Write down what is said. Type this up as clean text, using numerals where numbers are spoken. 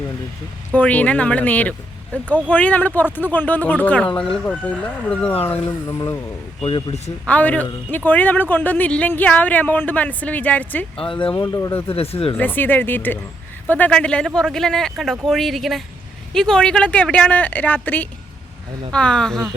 വേണ്ടിയിട്ട്. കോഴീനെ നമ്മൾ നേരും. കോഴി നമ്മൾ പുറത്തുനിന്ന് കൊണ്ടുവന്ന് കൊടുക്കണം. കൊണ്ടുവന്നാണെങ്കിലും കുഴപ്പമില്ല, ഇവിടുന്ന് ആണെങ്കിലും നമ്മൾ കോഴിയെ പിടിച്ച്. ആ ഒരു ഇനി കോഴി നമ്മൾ കൊണ്ടുവന്നില്ലെങ്കിൽ ആ ഒരു എമൗണ്ട് മനസ്സിൽ വിചാരിച്ച് ആ എമൗണ്ട് ഇവിടെ രസീത് എഴുതണം. രസീത് എഴുതിയിട്ട്. അപ്പോൾ ഇതാ കണ്ടില്ലേ, അതിന് പുറകിൽ തന്നെ കണ്ടോ കോഴി ഇരിക്കണേ. ഈ കോഴികളൊക്കെ എവിടെയാണ് രാത്രി? അതിനകത്ത്. ആ.